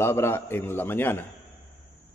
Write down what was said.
Palabra en la mañana.